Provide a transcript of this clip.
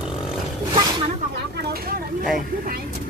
Đây.